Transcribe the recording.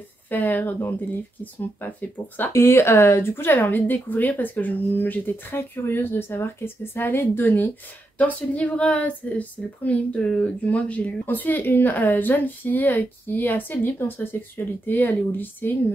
Faire dans des livres qui sont pas faits pour ça. Et du coup j'avais envie de découvrir parce que j'étais très curieuse de savoir qu'est-ce que ça allait donner. Dans ce livre, c'est le premier livre du mois que j'ai lu. On suit une jeune fille qui est assez libre dans sa sexualité, elle est au lycée il me